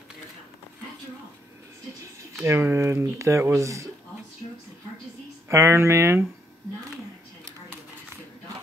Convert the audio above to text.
And that was Iron Man.